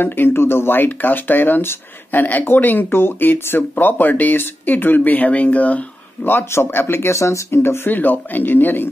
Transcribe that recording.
Into the white cast irons, and according to its properties it will be having lots of applications in the field of engineering.